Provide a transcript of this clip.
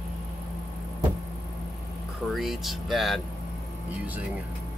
Create that using